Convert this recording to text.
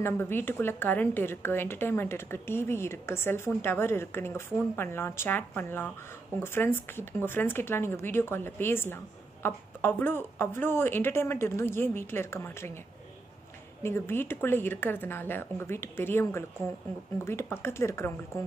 நம்ம வீட்டுக்குள்ளே கரண்ட் இருக்குது, என்டர்டைன்மெண்ட் இருக்குது, டிவி இருக்குது, செல்ஃபோன் டவர் இருக்குது, நீங்கள் ஃபோன் பண்ணலாம், சேட் பண்ணலாம், உங்கள் ஃப்ரெண்ட்ஸ் கிட்டலாம் நீங்கள் வீடியோ காலில் பேசலாம். அவ்வளோ அவ்வளோ என்டர்டைன்மெண்ட் இருந்தும் ஏன் வீட்டில் இருக்க மாட்டீங்க? நீங்கள் வீட்டுக்குள்ளே இருக்கிறதுனால உங்கள் வீட்டு பெரியவங்களுக்கும் உங்கள் வீட்டு பக்கத்தில் இருக்கிறவங்களுக்கும்.